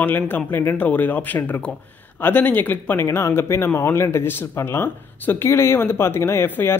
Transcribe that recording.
Online கம்ப்ளைண்ட்ன்ற ஒரு option இருக்கும். அதை நீங்கள் கிளிக் பண்ணிங்கன்னா அங்கே போய் நம்ம ஆன்லைன் ரெஜிஸ்டர் பண்ணலாம். ஸோ கீழேயே வந்து பார்த்தீங்கன்னா எஃப்ஐஆர்.